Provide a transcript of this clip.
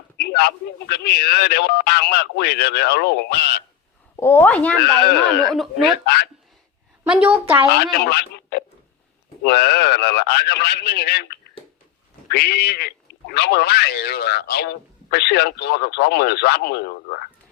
ผีอำมันก็มีเออเดี๋ยวว่างมาคุยเดี๋ยวเอาลงมา โอ้ยยามใดเนาะหนู มันอยู่ไกล อา ไง จำรัด เออนั่นล่ะอาจำรัดมึงเอง ผีน้องมือไล่เอาไปเสื่องตัวสัก2 มือ3 มือ